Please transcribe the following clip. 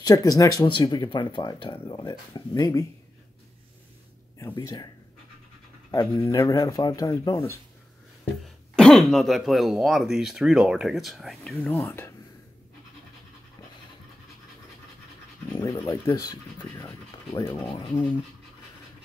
Check this next one, see if we can find a 5 times on it. Maybe it'll be there. I've never had a 5 times bonus. Not that I play a lot of these $3 tickets. I do not. Leave it like this. You can figure out how you play along home.